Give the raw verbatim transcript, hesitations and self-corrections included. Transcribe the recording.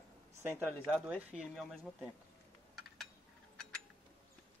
Centralizado e firme ao mesmo tempo.